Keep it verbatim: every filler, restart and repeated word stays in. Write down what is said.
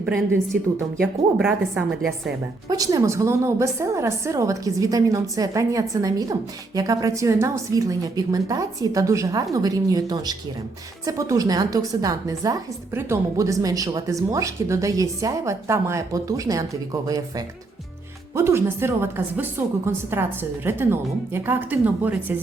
Бренду інститутом, яку обрати саме для себе. Почнемо з головного бестселера — сироватки з вітаміном С та ніацинамідом, яка працює на освітлення пігментації та дуже гарно вирівнює тон шкіри. Це потужний антиоксидантний захист, при тому буде зменшувати зморшки, додає сяйва та має потужний антивіковий ефект. Потужна сироватка з високою концентрацією ретинолу, яка активно бореться.